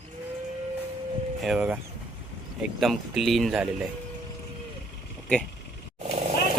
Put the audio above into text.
हे बघा, एकदम क्लीन झालेलं आहे. ओके.